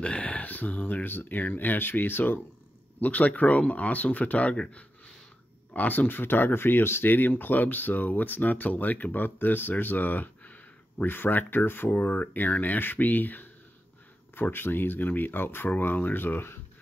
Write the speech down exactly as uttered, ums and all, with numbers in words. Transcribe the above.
So there's Aaron Ashby. So looks like chrome. Awesome photography. Awesome photography of Stadium Club. So what's not to like about this? There's a refractor for Aaron Ashby. Fortunately, he's gonna be out for a while. There's a